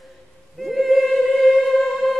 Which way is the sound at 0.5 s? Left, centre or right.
Centre.